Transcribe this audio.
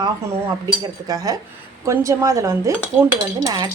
ஆகணும் அப்படிங்கிறதுக்காக கொஞ்சமாக அதில் வந்து பூண்டு வந்து நான் ஆட்.